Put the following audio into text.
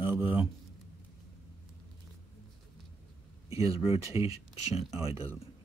Elbow. He has rotation. Oh, he doesn't.